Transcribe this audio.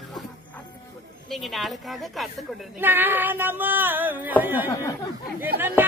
நீங்க நாளுக்காக காத்து கொண்டிருந்தீங்க. நான் அம்மா என்ன?